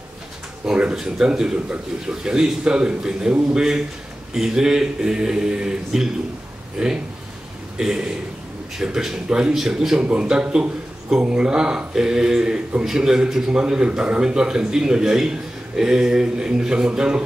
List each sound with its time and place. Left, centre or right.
0.9 s speech: centre